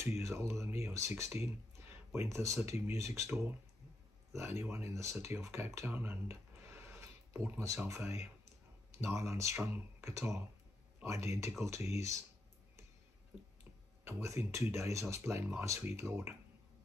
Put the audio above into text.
2 years older than me, I was 16, went to the City Music Store, the only one in the city of Cape Town, and bought myself a nylon strung guitar, identical to his. And within 2 days I was playing My Sweet Lord.